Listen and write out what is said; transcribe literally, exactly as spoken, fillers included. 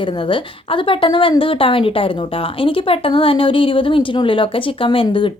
ഇരുന്നത്. അത് പെട്ടെന്ന് വെന്ത് കിട്ടാൻ വേണ്ടിയിട്ടായിരുന്നു കേട്ടോ. എനിക്ക് പെട്ടെന്ന് തന്നെ ഒരു ഇരുപത് മിനിറ്റിനുള്ളിലൊക്കെ ചിക്കൻ വെന്ത് കിട്ടി.